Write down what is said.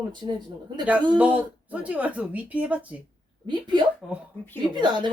친해지는 거야. 근데 야, 너 솔직히 말해서 위피 해봤지? 위피요? 어. 위피는 안.